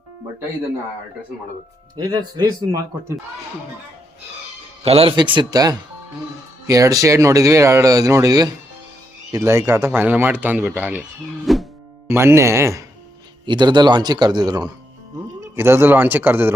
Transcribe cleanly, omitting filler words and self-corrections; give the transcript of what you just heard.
But ಇದನ್ನ adulteration ಮಾಡ್ಬೇಕು. ಇದು ಸ್ಲೀವ್ಸ್ ಮಾಡ್ಕೊಡ್ತೀನಿ. ಕಲರ್ ಫಿಕ್ಸ್ ಇತ್ತ. ಎರಡು ಶೇಡ್ ನೋಡಿದ್ವಿ, ಎರಡು ಇದು ನೋಡಿದ್ವಿ. ಇದು ಲೈಕ್ ಆತ, ಫೈನಲ್ ಮಾಡಿ ತಂದ್ಬಿಟ್ಟು. ಹಾಗೆ ಮೊನ್ನೆ ಇದ್ರದ್ದು ಲಾಂಚಿಗೆ ಕರೆದಿದ್ರು ನೋಡು, ಇದ್ರದ್ದು ಲಾಂಚಿಗೆ ಕರೆದಿದ್ರು.